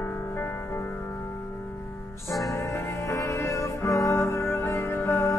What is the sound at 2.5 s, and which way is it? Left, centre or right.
Music, left.